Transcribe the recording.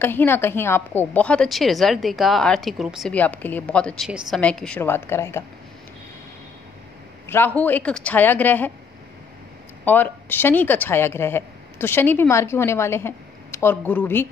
कहीं ना कहीं आपको बहुत अच्छे रिजल्ट देगा, आर्थिक रूप से भी आपके लिए बहुत अच्छे समय की शुरुआत कराएगा। राहु एक छाया ग्रह है और शनि का छाया ग्रह है, तो शनि भी मार्गी होने वाले हैं और गुरु भी।